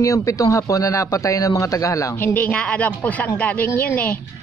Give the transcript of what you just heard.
Yung pitong Hapon na napatay ng mga Tagahalang? Hindi nga alam ko saan galing yun eh.